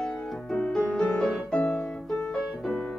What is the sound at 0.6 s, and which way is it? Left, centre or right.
Music, centre.